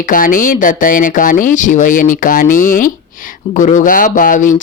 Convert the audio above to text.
కానీ దత్తయ్యని కానీ శివయ్యని కానీ గురుగా భావించి.